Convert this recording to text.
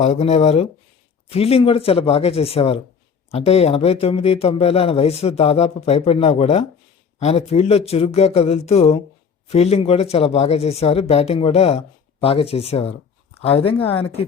పాల్గొనేవారు. ఫీల్డింగ్ కూడా చాలా బాగా చేసేవారు. అంటే 89, 90లో ఆయన వయసు దాదాపు పైపడినా కూడా ఆయన ఫీల్డ్లో చురుగ్గా కదులుతూ ఫీల్డింగ్ కూడా చాలా బాగా చేసేవారు. బ్యాటింగ్ కూడా బాగా చేసేవారు. ఆ విధంగా ఆయనకి.